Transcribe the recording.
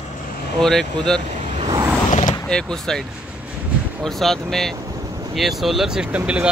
और एक उधर, एक उस साइड, और साथ में ये सोलर सिस्टम भी लगा।